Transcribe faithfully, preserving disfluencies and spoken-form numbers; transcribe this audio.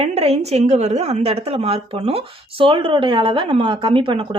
ரெண்டரை இன்ச் எங்கே வருதோ அந்த இடத்துல மார்க் பண்ணும். ஷோல்டரோடைய அளவை நம்ம கம்மி பண்ணக்கூடாது.